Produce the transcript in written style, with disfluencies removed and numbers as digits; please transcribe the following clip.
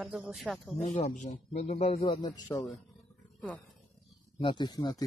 Bardzo, bo światło. No dobrze, będą bardzo ładne pszczoły. No. Na tych.